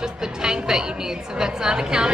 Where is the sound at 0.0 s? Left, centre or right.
Centre.